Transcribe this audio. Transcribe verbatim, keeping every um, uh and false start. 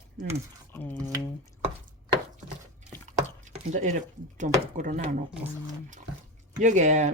응. 음. 이제 이래 좀 부끄러 놔놓고. 여기.